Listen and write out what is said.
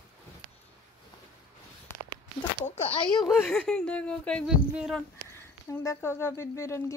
Dako kaayo. Dako kay bidbiron. Ang dako ka bidbiron.